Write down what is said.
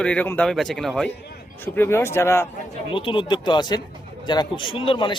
এরকম দামে বেচা কেনা হয়। সুপ্রিয় ভিউয়ার্স, যারা নতুন উদ্যোক্তা আছেন, যারা খুব সুন্দর মানের।